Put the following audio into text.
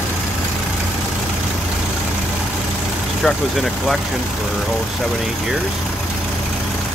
This truck was in a collection for 7-8 years.